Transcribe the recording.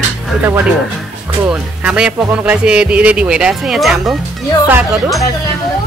उतापट्टि खोन। हाम्रो यहाँ पकाउनुको लागि चाहिँ रेडी भइरहेको छ। यहाँ चाहिँ हाम्रो सागहरू।